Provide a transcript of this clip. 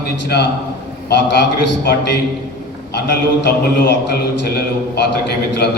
సంబంధించిన మా కాంగ్రెస్ పార్టీ అన్నలు, తమ్ముళ్ళు, అక్కలు, చెల్లెలు, పాత్రికేయ మిత్రులందరూ.